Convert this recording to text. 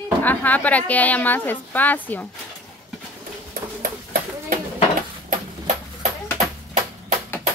Ajá, para que haya más espacio.